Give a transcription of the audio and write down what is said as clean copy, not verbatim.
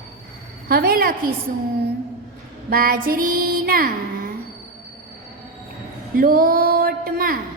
હવે લખીશું બાજરીના લોટમાં.